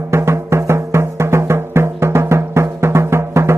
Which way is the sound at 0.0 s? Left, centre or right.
Right.